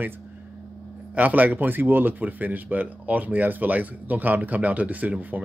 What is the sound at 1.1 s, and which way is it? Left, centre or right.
Speech, right.